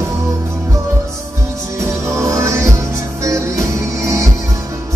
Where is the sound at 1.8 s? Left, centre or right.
Right.